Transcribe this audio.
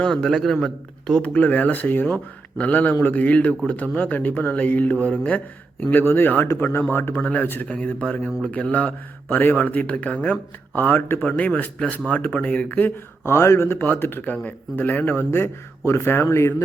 அந்தளவுக்கு நம்ம தோப்புக்குள்ளே வேலை செய்கிறோம். நல்லா நான் உங்களுக்கு ஈல்டு கொடுத்தோம்னா கண்டிப்பாக நல்லா ஈல்டு வருங்க. எங்களுக்கு வந்து ஆட்டு பண்ணை மாட்டு பண்ணைலாம் வச்சுருக்காங்க. இது பாருங்கள், உங்களுக்கு எல்லா பறையும் வளர்த்திட்டு இருக்காங்க. ஆட்டு பண்ணை ப்ளஸ் மாட்டு பண்ணை இருக்குது. ஆள் வந்து பார்த்துட்ருக்காங்க. இந்த லேண்டை வந்து ஒரு ஃபேமிலி இருந்து.